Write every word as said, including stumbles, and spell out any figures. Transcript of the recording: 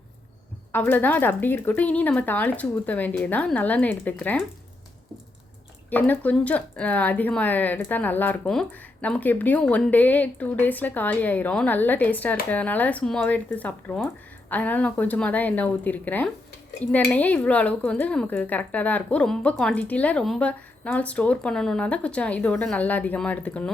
அவ்வளோதான், அது அப்படியே இருக்கட்டும். இனி நம்ம தாளித்து ஊற்ற வேண்டியதுதான். நல்லெண்ணெய் எடுத்துக்கிறேன். எண்ணெய் கொஞ்சம் அதிகமாக எடுத்தால் நல்லாயிருக்கும். நமக்கு எப்படியும் one day two டேஸில் காலி ஆயிரும். நல்லா டேஸ்ட்டாக இருக்கிறதுனால சும்மாவே எடுத்து சாப்பிட்ருவோம். அதனால் நான் கொஞ்சமாக தான் எண்ணெய் ஊற்றிருக்கிறேன். இந்த எண்ணெயே இவ்வளோ அளவுக்கு வந்து நமக்கு கரெக்டாக தான் இருக்கும். ரொம்ப குவான்டிட்டியில் ரொம்ப நாள் ஸ்டோர் பண்ணணுன்னா தான் கொஞ்சம் இதோட நல்லா அதிகமாக எடுத்துக்கணும்.